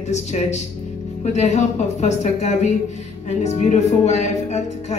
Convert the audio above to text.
This church, with the help of Pastor Gabby and his beautiful wife, Auntie.